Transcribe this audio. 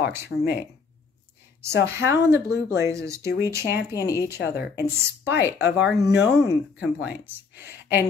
From me. So how in the Blue Blazes do we champion each other in spite of our known complaints and